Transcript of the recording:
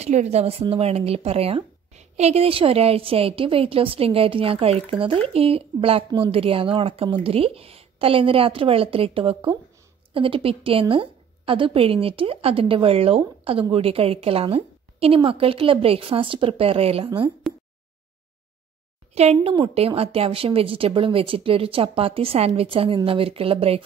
ഒരു ദിവസം എന്ന് വേണമെങ്കിൽ പറയാം. ഏകദേശം ഒരാഴ്ചയായിട്ട് വെയിറ്റ് ലോസ് ഡ്രിങ്കായിട്ട് ഞാൻ കഴിക്കുന്നത് ഈ ബ്ലാക്ക് മുന്തിരിയാണ്, ഉണക്കമുന്തിരി. തലേന്ന് രാത്രി വെള്ളത്തിലിട്ട് വെക്കും. എന്നിട്ട് പിറ്റേന്ന് അത് പിഴിഞ്ഞിട്ട് അതിന്റെ വെള്ളവും അതും കൂടി കഴിക്കലാണ്. ഇനി മക്കൾക്കുള്ള ബ്രേക്ക്ഫാസ്റ്റ് പ്രിപ്പയർ ചെയ്യലാണ്. രണ്ട് മുട്ടയും അത്യാവശ്യം വെജിറ്റബിളും വെച്ചിട്ടൊരു ചപ്പാത്തി സാൻഡ്വിച്ചാണ് നിന്നവർക്കുള്ള ബ്രേക്ക്ഫാസ്റ്റ്.